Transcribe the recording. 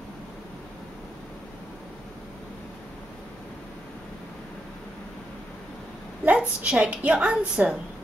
Let's check your answer.